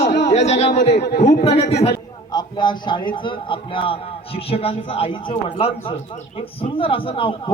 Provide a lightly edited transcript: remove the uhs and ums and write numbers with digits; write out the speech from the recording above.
या जगामध्ये खूप प्रगती झाली. आपल्या शाळेचं, आपल्या शिक्षकांचं, आईचं, वडिलांचं एक सुंदर असं नाव.